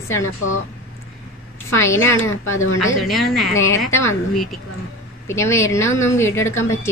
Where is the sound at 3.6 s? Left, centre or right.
Left.